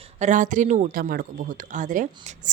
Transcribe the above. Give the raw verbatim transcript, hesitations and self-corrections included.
ರಾತ್ರಿಯೂ ಊಟ ಮಾಡ್ಕೋಬಹುದು. ಆದರೆ.